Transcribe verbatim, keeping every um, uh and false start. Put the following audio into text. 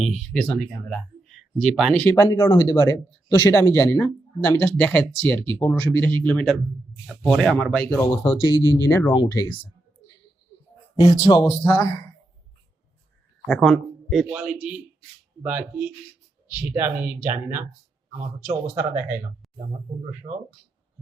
পেছনে ক্যামেরা, যে পানি সেই পানির কারণে হতে পারে, তো সেটা আমি জানি না, কিন্তু আমি জাস্ট দেখাচ্ছি আর কি। পনেরোশো বিরাশি কিলোমিটার পরে আমার বাইকের অবস্থা হচ্ছে এই যে ইঞ্জিনের রং উঠে গেছে, এই হচ্ছে অবস্থা। এখন এই কোয়ালিটি বা কি সেটা আমি জানি না, আমার হচ্ছে অবস্থাটা দেখাইলাম। আমার পনেরোশো।